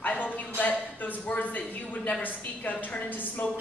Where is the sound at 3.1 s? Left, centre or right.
Left.